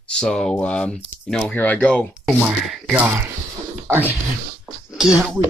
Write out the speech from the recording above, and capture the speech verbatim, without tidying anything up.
So, um, you know, here I go. Oh my god. I can't, can't wait.